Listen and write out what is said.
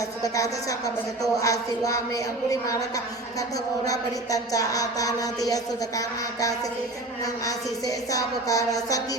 Suttakaṃ dhajaggaṃ pacchato āsi vāme aṅgulimālakaṃ. Khandhamoraparittañca āṭānāṭiyasuttakaṃ ākāse chadanaṃ āsi sesā pākārasaṇṭhitā.